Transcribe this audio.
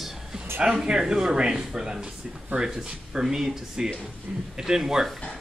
I don't care who arranged for them to see, for me to see it. It didn't work.